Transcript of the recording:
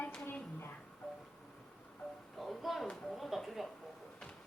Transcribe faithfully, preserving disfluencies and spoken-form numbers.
차례입니다. 어, 이거는 모른다, 조작법.